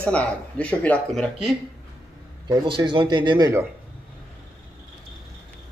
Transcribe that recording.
Na água. Deixa eu virar a câmera aqui, que aí vocês vão entender melhor.